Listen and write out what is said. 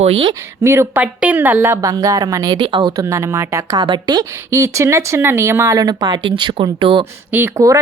పోయి మీరు పట్టిందల్లా బంగారం అనేది అవుతుందన్నమాట. కాబట్టి ఈ చిన్న చిన్న నియమాలను పాటించుకుంటూ ఈ కూర.